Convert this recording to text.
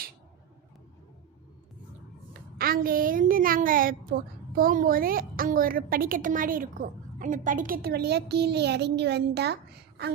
அங்கே இருந்து நாங்கள் போகும்போது அங்கே ஒரு படிக்கட்டு மாதிரி இருக்கும். அந்த படிக்கட்டு வழியாக கீழே இறங்கி வந்தால்.